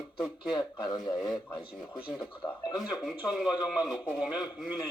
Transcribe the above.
어떻게 가느냐에 관심이 훨씬 더 크다. 현재 공천 과정만 놓고 보면 국민의.